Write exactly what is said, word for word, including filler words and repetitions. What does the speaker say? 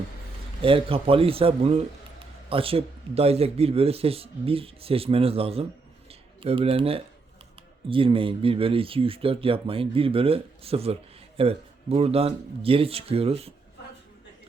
Eğer kapalıysa bunu açıp DiSEqC bir bölü seç, bir seçmeniz lazım. Öbürlerine girmeyin. bir bölü iki, üç, dört yapmayın. bir bölü sıfır. Evet. Buradan geri çıkıyoruz.